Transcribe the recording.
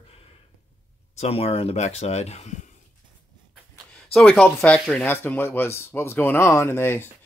somewhere in the backside. So we called the factory and asked them what was going on, and they